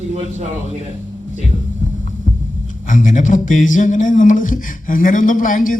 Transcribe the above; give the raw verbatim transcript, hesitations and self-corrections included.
തീരുമാനിച്ചിട്ടാണോ ഇങ്ങനെ ചെയ്തത്? അങ്ങനെ പ്രത്യേകിച്ച് അങ്ങനെ നമ്മൾ അങ്ങനെ ഒന്നും പ്ലാൻ ചെയ്ത്.